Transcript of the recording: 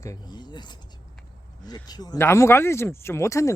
이거. 2년 됐죠. 이제 키우는 나무 관리 지금 좀 못했는.